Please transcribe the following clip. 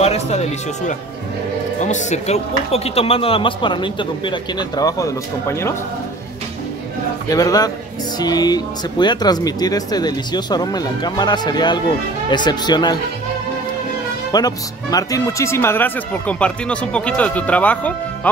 Esta deliciosura. Vamos a acercar un poquito más nada más para no interrumpir aquí en el trabajo de los compañeros. De verdad, si se pudiera transmitir este delicioso aroma en la cámara sería algo excepcional. Bueno, pues Martín, muchísimas gracias por compartirnos un poquito de tu trabajo.